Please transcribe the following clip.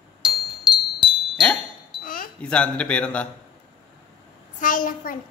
ഈ സാധനത്തിന്റെ പേരെന്താ? സൈലോഫോൺ.